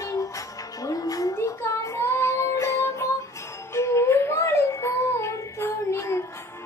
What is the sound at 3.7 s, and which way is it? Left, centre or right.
Music, left.